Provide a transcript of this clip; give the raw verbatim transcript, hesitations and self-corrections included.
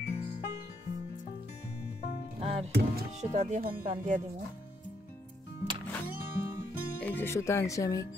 আর সুতা দিয়ে এখন বান্ধিয়া দিব। এই যে সুতা আনছি আমি।